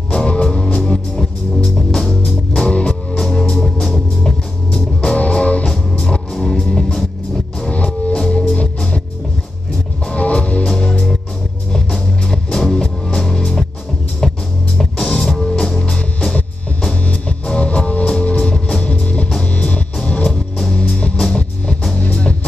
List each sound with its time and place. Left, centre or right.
0.1 s music: centre
2.7 s music: left
3.2 s music: centre
5.1 s music: left
5.7 s music: centre
10.1 s music: left
10.8 s music: centre
15.5 s music: centre
17.1 s music: left
19.4 s music: left